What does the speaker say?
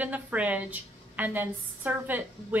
In the fridge and then serve it with.